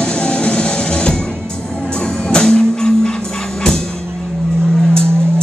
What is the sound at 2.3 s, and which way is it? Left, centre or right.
Music, centre.